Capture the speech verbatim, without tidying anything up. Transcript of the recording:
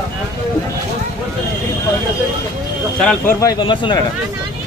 Sir వాళ్ళు four five members ఉన్నారట.